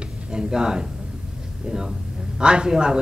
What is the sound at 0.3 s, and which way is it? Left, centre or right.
A man's voice, centre.